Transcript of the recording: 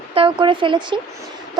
তাও করে ফেলেছি। তো।